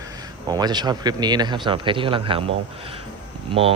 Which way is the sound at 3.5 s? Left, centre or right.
Right.